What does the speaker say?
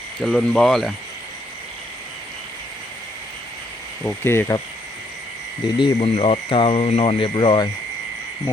จะล้นบ่อแล้ว โอเคครับ ดีๆบุญรอดข้าวนอนเรียบร้อย